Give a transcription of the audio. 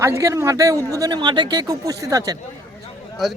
আজকের মাঠে, উদ্বোধনী মাঠে কে কে উপস্থিত আছেন? আজকে।